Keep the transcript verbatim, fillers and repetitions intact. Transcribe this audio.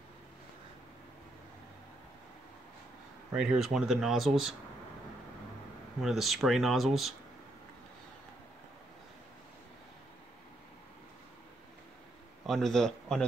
Right here is one of the nozzles, one of the spray nozzles. Under the under.